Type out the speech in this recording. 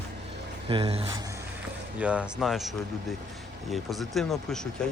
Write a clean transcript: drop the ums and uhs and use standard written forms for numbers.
Я знаю, що люди є і позитивно пишуть, а